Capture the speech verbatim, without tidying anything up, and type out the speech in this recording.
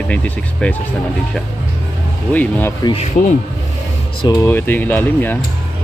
ninety-six pesos na lang din siya. Uy, mga fresh foam. So ito yung ilalim niya.